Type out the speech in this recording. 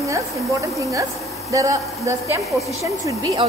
Important thing is the stem position should be, or